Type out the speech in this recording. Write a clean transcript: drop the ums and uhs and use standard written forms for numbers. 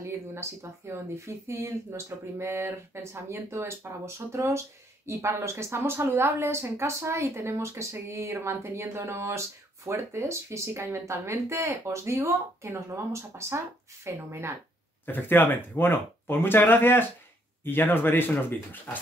De una situación difícil, nuestro primer pensamiento es para vosotros y para los que estamos saludables en casa y tenemos que seguir manteniéndonos fuertes física y mentalmente, os digo que nos lo vamos a pasar fenomenal. Efectivamente. Bueno, pues muchas gracias y ya nos veréis en los vídeos. Hasta